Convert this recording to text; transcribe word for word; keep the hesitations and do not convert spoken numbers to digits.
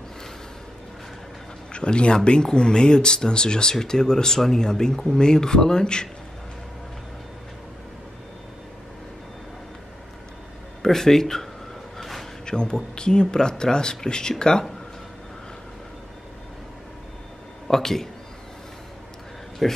Deixa eu alinhar bem com o meio, a distância eu já acertei, agora é só alinhar bem com o meio do falante. Perfeito. Chegar um pouquinho para trás para esticar. Ok.